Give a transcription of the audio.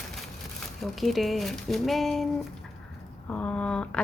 여기를 이 맨